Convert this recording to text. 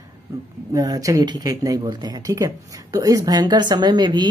चलिए ठीक है, इतना ही बोलते हैं, ठीक है। तो इस भयंकर समय में भी।